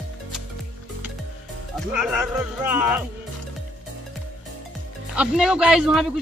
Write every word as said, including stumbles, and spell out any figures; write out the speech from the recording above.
अपने को गाइस वहाँ पे कुछ।